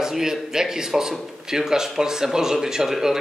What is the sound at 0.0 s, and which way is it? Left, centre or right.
Speech, centre.